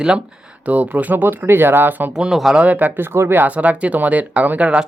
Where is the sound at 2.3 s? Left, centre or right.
Centre.